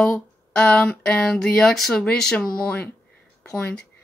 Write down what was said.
M, and the exclamation point.